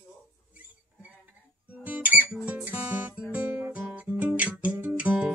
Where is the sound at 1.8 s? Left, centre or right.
Centre.